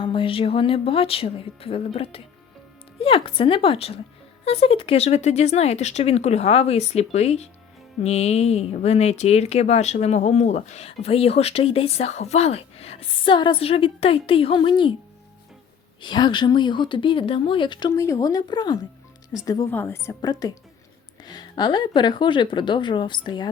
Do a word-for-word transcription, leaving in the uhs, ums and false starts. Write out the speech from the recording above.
А ми ж його не бачили, відповіли брати. Як це не бачили? А звідки ж ви тоді знаєте, що він кульгавий і сліпий? Ні, ви не тільки бачили мого мула, ви його ще й десь заховали. Зараз же віддайте його мені. Як же ми його тобі віддамо, якщо ми його не брали? Здивувалися брати. Але перехожий продовжував стояти.